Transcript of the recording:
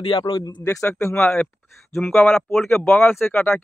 आप लोग देख सकते हैं झुमका वाला पोल के बगल से कटा।